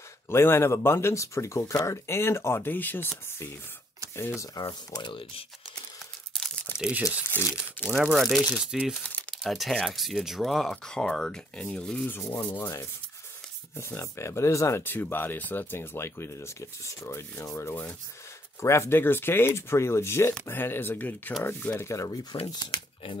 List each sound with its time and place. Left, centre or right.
0.3 s speech: left
4.6 s speech: left
6.8 s speech: centre
7.2 s speech: left
7.9 s speech: centre
8.2 s speech: centre
8.5 s speech: centre
9.3 s speech: centre
12.4 s speech: left
14.8 s speech: left
22.1 s speech: left